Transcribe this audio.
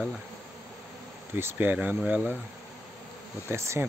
Ela. Tô esperando ela. Vou até sentar.